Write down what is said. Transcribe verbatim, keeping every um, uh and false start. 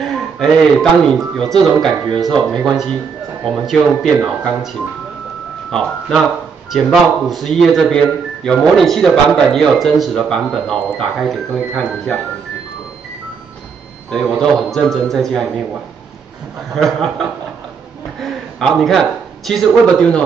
哎，当你有这种感觉的时候，没关系，我们就用电脑钢琴。好，那简报五十一页这边有模拟器的版本，也有真实的版本哦。我打开给各位看一下。对，我都很认真在家里面玩。好，你看，其实 Webduino。